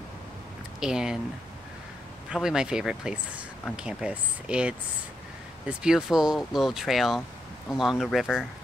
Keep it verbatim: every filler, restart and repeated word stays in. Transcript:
in probably my favorite place on campus. It's this beautiful little trail along a river.